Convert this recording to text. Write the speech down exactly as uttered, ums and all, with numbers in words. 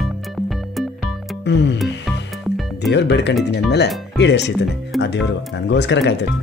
ಹ್ಞೂ, ದೇವ್ರು ಬೇಡ್ಕೊಂಡಿದ್ದೀನಿ ಅಂದಮೇಲೆ ಈಡೇರಿಸಿದ್ದಾನೆ. ಆ ದೇವರು ನನಗೋಸ್ಕರ ಕಾಯ್ತಾ ಇರ್ತಾನೆ.